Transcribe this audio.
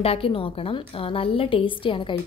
ഉണ്ടാക്കി നോക്കണം, നല്ല ടേസ്റ്റിയാണ് കഴിക്കാൻ.